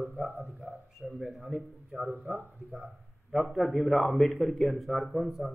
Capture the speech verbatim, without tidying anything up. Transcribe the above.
का अधिकार, संवैधानिक उपचारों का अधिकार। डॉक्टर भीमराव अंबेडकर के अनुसार कौन सा?